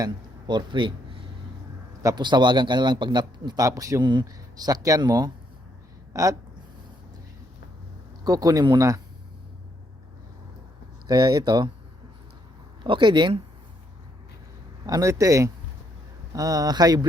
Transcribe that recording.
For free. Tapos tawagan ka na lang pag natapos yung sakyan mo at kukunin mo na. Kaya ito, okay din. Ano ito eh, hybrid.